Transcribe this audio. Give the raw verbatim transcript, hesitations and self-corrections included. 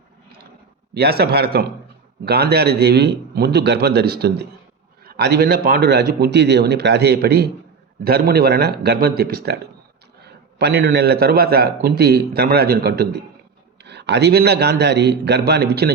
వ్యాసభారతం. గాంధారీదేవి ముందు గర్భం ధరిస్తుంది. అది విన్న పాండురాజు కుంతీదేవిని ప్రాధేయపడి ధర్ముని వలన గర్భం తెప్పిస్తాడు. పన్నెండు నెలల తరువాత కుంతి ధర్మరాజును కంటుంది. అది విన్న గాంధారి గర్భాన్ని విచ్ఛిన్నం.